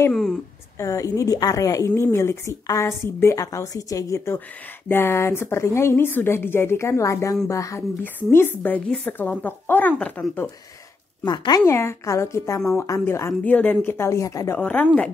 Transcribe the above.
Ini di area ini milik si A, si B, atau si C gitu. Dan sepertinya ini sudah dijadikan ladang bahan bisnis bagi sekelompok orang tertentu. Makanya kalau kita mau ambil-ambil dan kita lihat ada orang, nggak.